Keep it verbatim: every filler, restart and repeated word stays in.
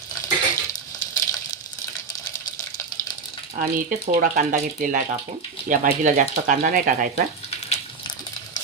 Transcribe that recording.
आणि इथे थोडा कांदा घेतलेला आहे कापून. या भाजीला जास्त कांदा नाही टाकायचा.